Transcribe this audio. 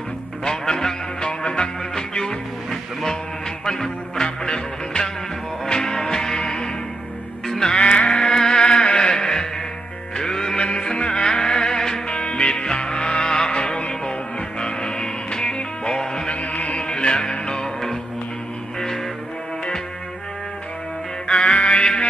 បងដណ្ដឹងបងដណ្ដឹងមិនទុំយូរល្មមបានយូរប្រាប់ប្តីអូនដឹងផងស្នេហ៍ឬមិនស្នេហ៍មេត្តាអូនកុំខឹងបងនឹងធ្លាក់នង។ I.